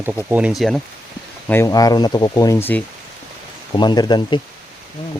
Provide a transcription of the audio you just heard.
To kukunin si ano? Ngayong araw na to kukunin si Commander Dante.